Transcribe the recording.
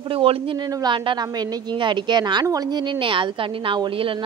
இப்படி ஒளிஞ்சு நின்று விளாண்டா நம்ம என்னைக்குங்க அடிக்க? நானும் ஒளிஞ்சு நின்னேன். அதுக்காண்டி நான் ஒளியலைன்னா.